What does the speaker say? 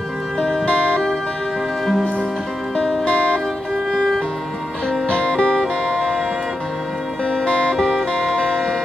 (no speech)